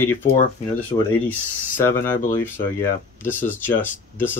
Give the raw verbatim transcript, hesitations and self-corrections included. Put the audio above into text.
eighty-four, you know, this is what, eighty-seven, I believe. So yeah, this is just, this